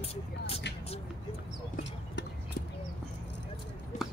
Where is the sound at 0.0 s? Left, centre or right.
Left.